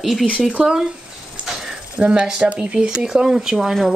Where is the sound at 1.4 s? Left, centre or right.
Centre.